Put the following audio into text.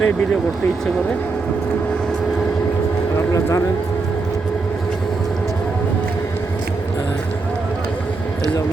Video করতে ইচ্ছে করে। আপনারা জানেন, এই যে।